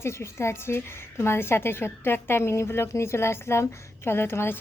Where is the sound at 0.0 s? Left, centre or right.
Left.